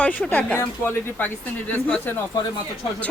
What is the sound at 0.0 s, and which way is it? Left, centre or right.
Speech, centre.